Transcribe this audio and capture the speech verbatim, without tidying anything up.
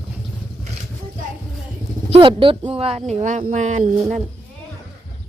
หดดุดเมื่อวานนี่ว่ามาอันนั่น